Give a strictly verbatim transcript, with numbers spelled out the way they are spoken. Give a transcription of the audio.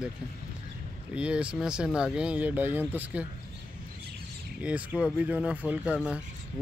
देखें तो ये इसमें से नागे हैं, ये डायंथस के, ये इसको अभी जो है ना फुल करना है।